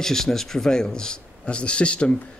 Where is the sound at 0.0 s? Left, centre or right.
Centre.